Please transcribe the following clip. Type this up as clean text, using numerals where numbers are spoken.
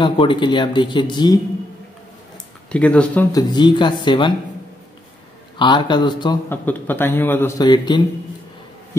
code के लिए आप देखिए जी, ठीक है दोस्तों, तो जी का 7, आर का दोस्तों आपको तो पता ही होगा दोस्तों 18,